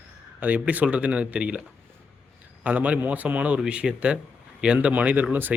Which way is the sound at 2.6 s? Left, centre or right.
Centre.